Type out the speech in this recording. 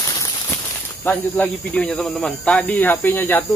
Lanjut lagi videonya teman-teman. Tadi HP-nya jatuh.